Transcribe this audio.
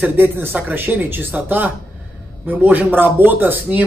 Сердечное сокращение, частота, мы можем работать с ним.